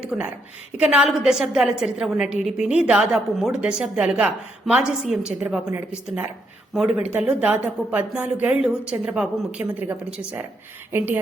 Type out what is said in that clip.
ఇక 4 దశాబ్దాల చరిత్ర ఉన్న టీడీపీని దాదాపు 3 దశాబ్దాలుగా మాజీ సీఎం చంద్రబాబు నడిపిస్తున్నారు. 3 విడతల్లో దాదాపు 14 ఏళ్లు చంద్రబాబు ముఖ్యమంత్రిగా పనిచేశారు. ఎన్టీఆర్.